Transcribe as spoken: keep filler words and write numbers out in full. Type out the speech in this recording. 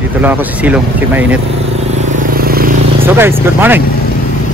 Dito lang ako sa silong kasi mainit. So guys, good morning.